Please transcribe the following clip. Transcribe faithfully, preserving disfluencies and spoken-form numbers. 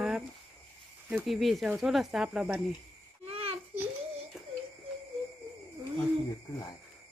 บ เดี๋ยวกีวีเซลโทรศัพท์เราบัดนี้ หน้าที่ มันชีวิตขึ้นหลาย